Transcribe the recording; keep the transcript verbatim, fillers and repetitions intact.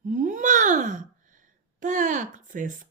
Ма. Так, це.